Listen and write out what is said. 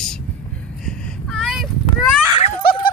I'm